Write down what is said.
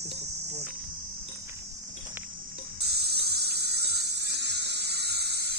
(no speech)